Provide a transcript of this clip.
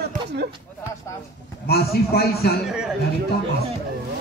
Masih Faisal dari Thomas.